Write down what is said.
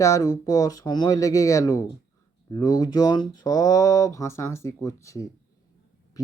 উপর সময় লেগে গেল। লোকজন সব হাসাহাসি করছে।